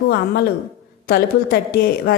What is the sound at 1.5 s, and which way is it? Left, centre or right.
Speech, left.